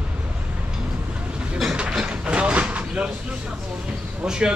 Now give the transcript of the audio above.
Hoş geldin.